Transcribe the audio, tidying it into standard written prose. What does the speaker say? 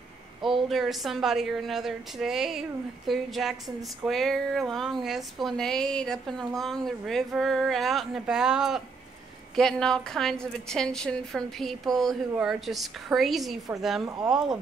Older somebody or another today through Jackson Square, along Esplanade, up and along the river, out and about, getting all kinds of attention from people who are just crazy for them, all of